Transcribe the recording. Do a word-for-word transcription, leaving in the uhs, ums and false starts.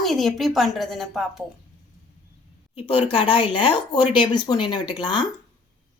இது எப்படி பண்ணுறதுன்னு பார்ப்போம். இப்போ ஒரு கடாயில் ஒரு டேபிள் ஸ்பூன் எண்ணெய் விட்டுக்கலாம்.